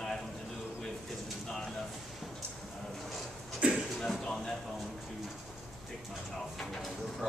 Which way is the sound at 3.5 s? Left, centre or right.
Right.